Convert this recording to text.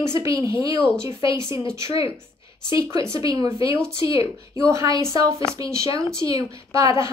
Things are being healed. You're facing the truth. Secrets are being revealed to you. Your higher self has been shown to you by the